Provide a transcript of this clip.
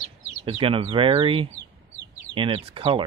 is going to vary in its color.